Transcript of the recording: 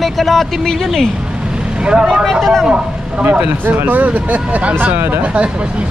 May kalahati milyon eh. Binibenta lang. Dito lang sa kalsada.